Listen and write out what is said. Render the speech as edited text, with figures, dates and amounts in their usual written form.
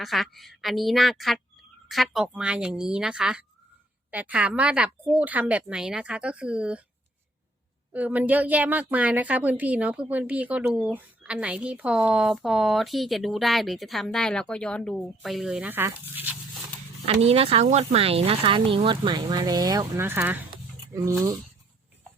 นะคะ อันนี้หน้าคัดออกมาอย่างนี้นะคะ แต่ถามว่าดับคู่ทำแบบไหนนะคะ ก็คือ มันเยอะแยะมากมายนะคะ เพื่อนพี่เนาะเพื่อนพี่ก็ดูอันไหนที่พอที่จะดูได้หรือจะทำได้เราก็ย้อนดูไปเลยนะคะ อันนี้นะคะ งวดใหม่นะคะ นี่งวดใหม่มาแล้วนะคะ อันนี้